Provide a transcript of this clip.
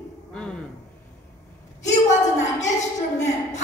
He wasn't an instrument.